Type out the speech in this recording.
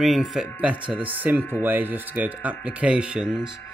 ScreenFit better, the simple way is just to go to applications.